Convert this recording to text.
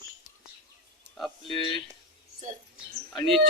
आपले आणि.